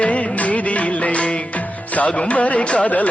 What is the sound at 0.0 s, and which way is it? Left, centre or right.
Music, left.